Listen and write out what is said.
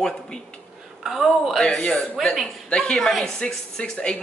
Fourth week. Oh, of swimming. That kid might be 6 to 8.